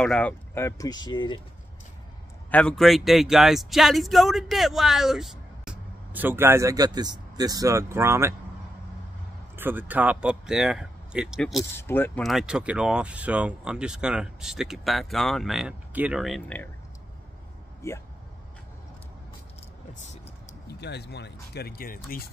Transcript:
Out. I appreciate it. Have a great day, guys. Johnny's going to Detwilers. So, guys, I got this grommet for the top up there. It was split when I took it off, so I'm just gonna stick it back on, man. Get her in there. Yeah. Let's see. You guys gotta get at least